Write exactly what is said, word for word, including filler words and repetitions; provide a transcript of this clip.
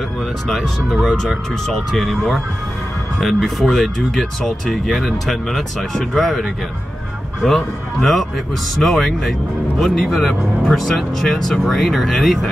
When it's nice and the roads aren't too salty anymore. And before they do get salty again in ten minutes, I should drive it again. Well, no, it was snowing. They wasn't even a percent chance of rain or anything.